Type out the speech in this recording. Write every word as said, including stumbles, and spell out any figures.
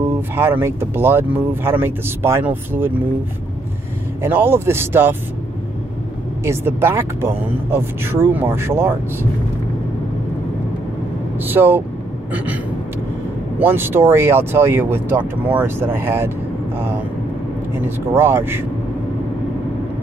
How to make the blood move, how to make the spinal fluid move. And all of this stuff is the backbone of true martial arts. So, one story I'll tell you with Doctor Morris that I had um, in his garage.